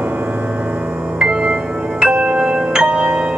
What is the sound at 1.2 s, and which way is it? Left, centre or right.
Music, centre.